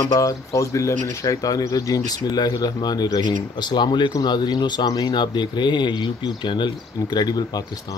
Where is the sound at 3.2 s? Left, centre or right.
Left.